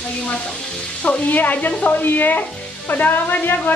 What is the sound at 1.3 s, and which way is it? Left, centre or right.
Speech, left.